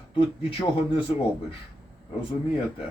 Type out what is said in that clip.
Тут нічого не зробиш. Розумієте?